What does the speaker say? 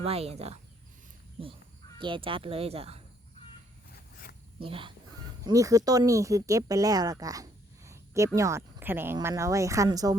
ไว้อะเจ้า นี่ แก่จัดเลยเจ้า นี่นะ นี่คือต้นนี่คือเก็บไปแล้ว แล้วก็เก็บยอดแขนงมันเอาไว้คั้นส้ม